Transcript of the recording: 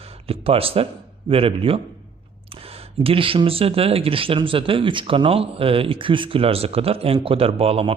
pulse'ler verebiliyor. Girişlerimize de 3 kanal 200 kHz'e kadar enkoder bağlamak.